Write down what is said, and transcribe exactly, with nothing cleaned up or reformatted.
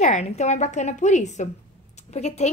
Então é bacana por isso. Porque tem